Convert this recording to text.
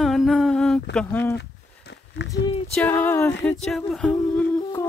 ना कहाँ जी चाहे जब हमको।